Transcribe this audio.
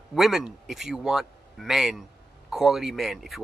Women, if you want men, quality men, if you